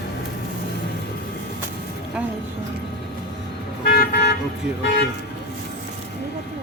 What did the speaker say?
Okay.